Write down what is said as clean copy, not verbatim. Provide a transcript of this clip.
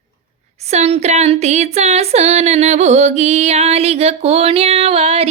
संक्रांतीचा सण न भोगी आली ग कोण्या वारी.